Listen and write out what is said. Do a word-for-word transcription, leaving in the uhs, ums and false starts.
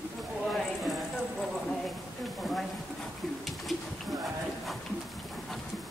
Good boy. Good boy. Good boy. Good.